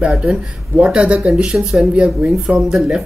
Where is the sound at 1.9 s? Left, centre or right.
Centre.